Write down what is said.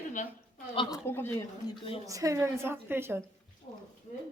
아, 깜짝이야. 세 명이서 학대샷.